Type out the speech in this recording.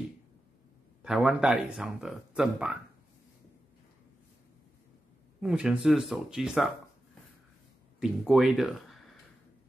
台湾代理商的正版，目前是手机上顶规的。